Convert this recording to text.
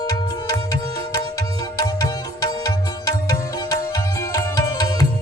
(no speech)